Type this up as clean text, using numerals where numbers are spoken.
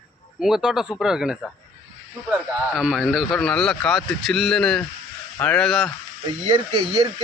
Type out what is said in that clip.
உங்கள் தோட்டம் சூப்பராக இருக்குண்ணே சார். சூப்பரா இருக்கா? ஆமாம், இந்த தோட்டம் நல்லா காற்று சில்லுன்னு அழகாக. இயற்கை இயற்கை.